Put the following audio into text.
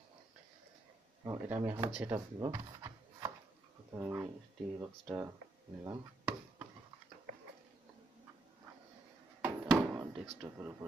এটা আমি এখন সেট আপ দিব। প্রথমে আমি টিভি বক্সটা নিলাম, এটা আমার ডেস্কটপের উপর।